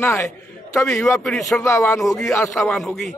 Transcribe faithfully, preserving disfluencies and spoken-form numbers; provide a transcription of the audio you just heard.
है, तभी युवा पीढ़ी श्रद्धावान होगी, आस्थावान होगी।